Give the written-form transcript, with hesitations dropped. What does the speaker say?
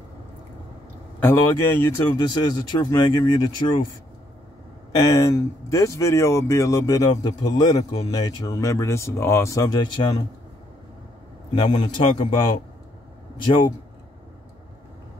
Hello again, YouTube. This is The Truth Man giving you the truth. And this video will be a little bit of the political nature. Remember, this is the All Subject channel. And I want to talk about Joe.